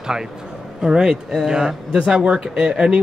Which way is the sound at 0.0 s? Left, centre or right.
Centre.